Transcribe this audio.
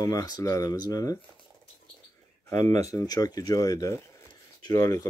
Mahsulotlarimiz mana hammasini choki joyida chiroyli.